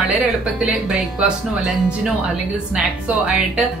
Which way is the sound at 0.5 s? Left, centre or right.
Centre.